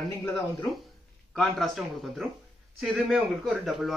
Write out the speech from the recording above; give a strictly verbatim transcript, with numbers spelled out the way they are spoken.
ரன்னிங்ல தான் வந்துடும், கான்ட்ராஸ்டாக உங்களுக்கு வந்துடும். ஸோ இதுவுமே உங்களுக்கு ஒரு டபுள்.